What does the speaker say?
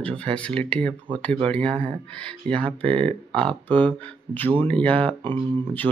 जो फैसिलिटी है बहुत ही बढ़िया है। यहाँ पे आप जून या।